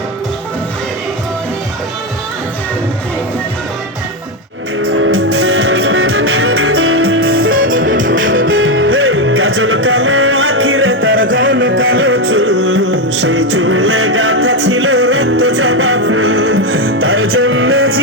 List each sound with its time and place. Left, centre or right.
4.9 s music: right